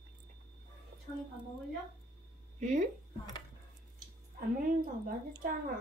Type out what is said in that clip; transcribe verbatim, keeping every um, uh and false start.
청이 밥 먹을려? 응? 안 먹는다고 말했잖아.